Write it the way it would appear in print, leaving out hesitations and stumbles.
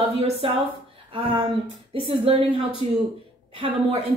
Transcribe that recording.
Love yourself. This is learning how to have a more